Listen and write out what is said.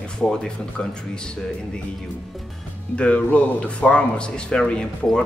In 4 different countries in the EU. The role of the farmers is very important.